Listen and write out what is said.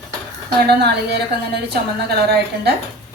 വേണ്ട നാളികേരമൊക്കെ അങ്ങനെ ഒരു ചുമന്ന കളറായിട്ടുണ്ട്.